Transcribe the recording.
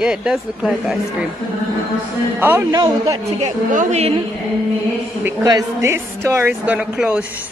Yeah, it does look like ice cream. Oh no, we got to get going because this store is gonna close.